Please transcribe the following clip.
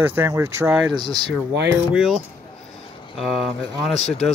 Another thing we've tried is this here wire wheel. It honestly does.